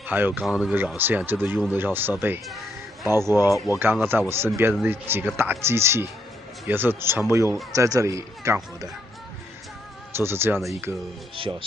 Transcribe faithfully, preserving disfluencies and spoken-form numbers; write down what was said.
还有刚刚那个绕线，这都用的套设备，包括我刚刚在我身边的那几个大机器，也是全部用在这里干活的，就是这样的一个消息。